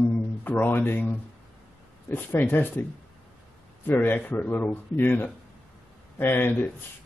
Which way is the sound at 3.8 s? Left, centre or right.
Left.